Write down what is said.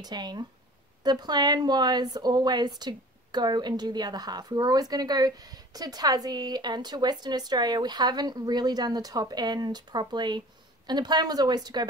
The plan was always to go and do the other half. We were always going to go to Tassie and to Western Australia. We haven't really done the top end properly, and the plan was always to go